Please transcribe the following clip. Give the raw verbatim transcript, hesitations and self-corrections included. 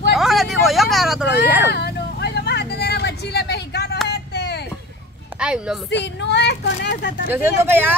No, les digo yo que al rato lo dijeron. Hoy vamos a tener aguachile mexicano, gente. Ay, no, muchacho. Si no es con esta tortilla. Yo siento que ya.